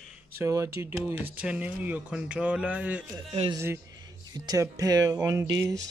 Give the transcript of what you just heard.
So what you do is turn your controller as you tap here on this.